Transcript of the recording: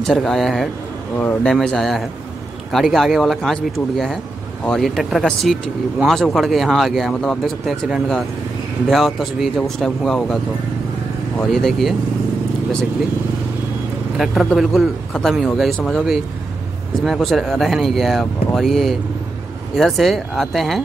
Jerk आया है और डैमेज आया है। गाड़ी के आगे वाला कांच भी टूट गया है और ये ट्रैक्टर का सीट वहाँ से उखड़ के यहाँ आ गया है। मतलब आप देख सकते हैं एक्सीडेंट का भयावह तस्वीर जब उस टाइम हुआ होगा तो। और ये देखिए बेसिकली ट्रैक्टर तो बिल्कुल ख़त्म ही हो गया, ये समझो कि इसमें कुछ रह नहीं गया है अब। और ये इधर से आते हैं।